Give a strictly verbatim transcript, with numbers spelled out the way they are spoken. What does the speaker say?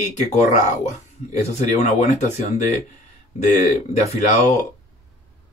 Y que corra agua. Eso sería una buena estación de, de, de afilado.